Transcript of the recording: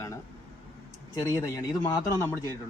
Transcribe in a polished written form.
ചെറിയ തൈയാണ്. ഇത് മാത്രം നമ്മൾ ചെയ്തിട്ടുള്ളൂ.